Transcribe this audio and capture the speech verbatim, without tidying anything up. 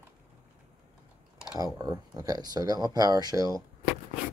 Power. Okay, so I got my PowerShell.